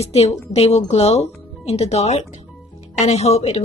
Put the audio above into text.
They will glow in the dark, and I hope it